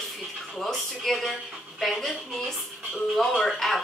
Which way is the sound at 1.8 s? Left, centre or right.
Centre.